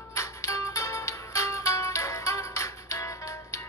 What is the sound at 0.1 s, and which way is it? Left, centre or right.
Music, left.